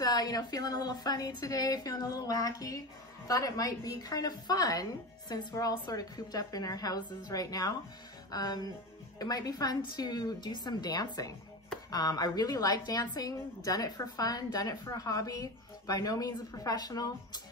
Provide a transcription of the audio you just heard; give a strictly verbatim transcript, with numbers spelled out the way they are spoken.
Uh, you know, feeling a little funny today, feeling a little wacky. Thought it might be kind of fun since we're all sort of cooped up in our houses right now. Um, it might be fun to do some dancing. Um, I really like dancing, done it for fun, done it for a hobby, by no means a professional.